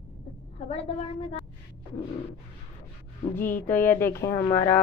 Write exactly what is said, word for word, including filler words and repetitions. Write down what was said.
जी तो ये देखें हमारा।